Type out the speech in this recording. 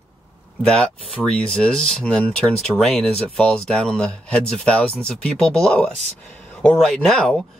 That freezes and then turns to rain as it falls down on the heads of thousands of people below us. Or right now,